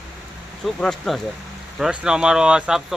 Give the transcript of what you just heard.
શું પ્રશ્ન છે? પ્રશ્ન અમારો આ સાફ.